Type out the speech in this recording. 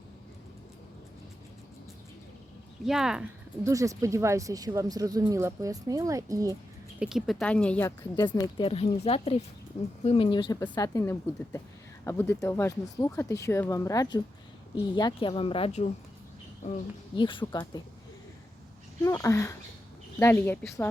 Я дуже сподіваюся, що вам зрозуміло пояснила, і такі питання, як де знайти організаторів, ви мені вже писати не будете, а будете уважно слухати, що я вам раджу і як я вам раджу їх шукати. Ну, а далі я пішла.